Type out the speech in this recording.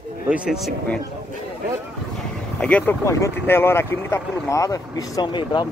250. Aqui eu tô com uma junta de Nelore aqui, muito aprumada. Bichos são meio bravos.